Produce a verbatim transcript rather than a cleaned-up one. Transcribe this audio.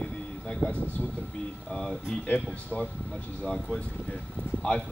Ili najkasnije sutra bi uh, i Apple Store, znači za korisnike iPhone.